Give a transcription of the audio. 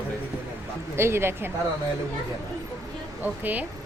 এই যে দেখেন। তারা না এলে বুঝে না। ওকে।